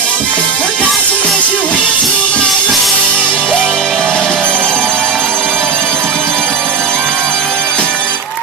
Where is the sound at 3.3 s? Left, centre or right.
Left.